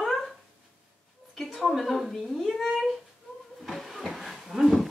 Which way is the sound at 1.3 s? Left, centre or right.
Centre.